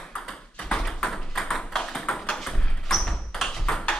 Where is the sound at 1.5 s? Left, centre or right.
Centre.